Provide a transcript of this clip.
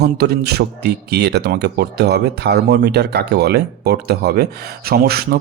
অভ্যন্তরীণ শক্তি কি, এটা তোমাকে পড়তে হবে। থার্মোমিটার কাকে বলে পড়তে হবে। সমোষ্ণ